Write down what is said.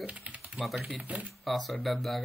මතක හිටින පාස්වර්ඩ් එකක් දාගන්න.